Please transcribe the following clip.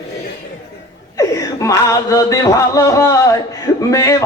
মা যদি ভালো হয় মেয়ে।